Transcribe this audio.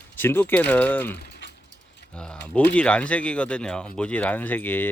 진돗개는 모질 안색이거든요. 모질 안색이.